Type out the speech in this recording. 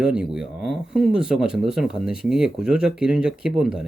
이고요. 흥분성과 전도성을 갖는 신경의 구조적, 기능적 기본 단위.